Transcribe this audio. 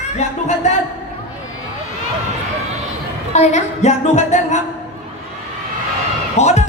อยากดูใครเต้น อะไรนะ อยากดูใครเต้นครับ ขอดัง